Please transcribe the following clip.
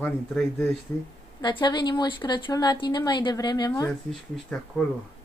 Din 3D, știi? Dar ce a venit Moș Crăciun la tine mai devreme, mă? Chiar zici că ești acolo.